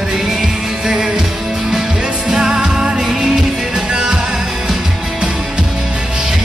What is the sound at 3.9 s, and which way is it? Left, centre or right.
Music, centre.